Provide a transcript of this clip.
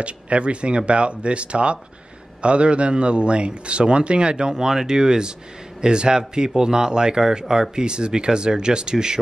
Everything about this top other than the length. So one thing I don't want to do is have people not like our pieces because they're just too short.